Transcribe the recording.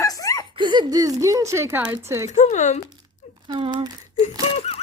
Kuzi, düzgün çek artık. Tamam. Tamam.